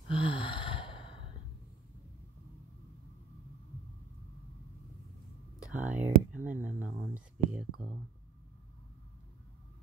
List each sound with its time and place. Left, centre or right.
0.1 s sigh: left
5.9 s a sound: centre
6.3 s whispering: centre